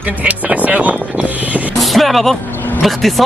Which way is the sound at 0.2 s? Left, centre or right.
Right.